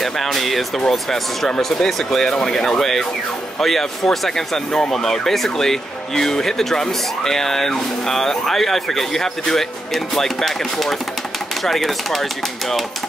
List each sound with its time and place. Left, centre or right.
0.0 s speech: centre
2.3 s speech: centre
2.8 s speech: centre